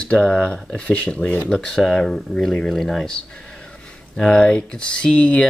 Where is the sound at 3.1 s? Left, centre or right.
Centre.